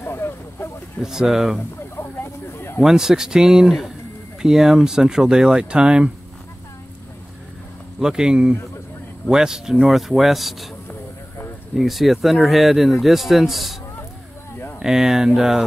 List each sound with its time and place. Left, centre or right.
0.0 s vehicle: left
1.0 s speech: centre
2.0 s a sound: left
2.8 s speech: centre
8.0 s speech: centre
11.7 s speech: centre
14.8 s speech: centre